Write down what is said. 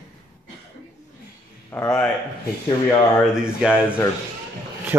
All right, here we are. These guys are